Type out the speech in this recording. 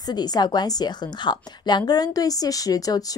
私底下关系也很好。两个人对戏时就趣。